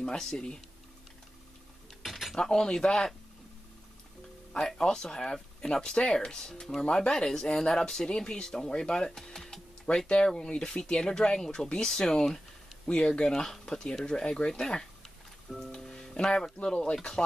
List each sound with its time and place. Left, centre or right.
0.0 s speech: centre
2.0 s a sound: centre
2.3 s speech: centre
4.5 s speech: centre
12.8 s speech: left
15.7 s music: centre
16.6 s speech: centre